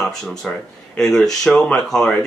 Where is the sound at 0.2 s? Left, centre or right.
Centre.